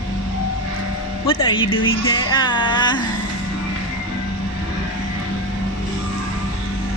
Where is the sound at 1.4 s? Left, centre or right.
Left.